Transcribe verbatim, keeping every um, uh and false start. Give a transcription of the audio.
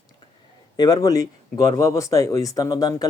এবার বলি গর্ভাবস্থায় ও স্তন্যদানকালীন।